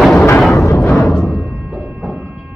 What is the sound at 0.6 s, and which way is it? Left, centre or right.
Music, left.